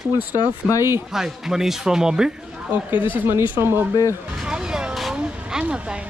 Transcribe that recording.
Cool stuff. Bhai. Hi, Manish from Bombay. Okay, this is Manish from Bombay. Hello, I'm Aparna.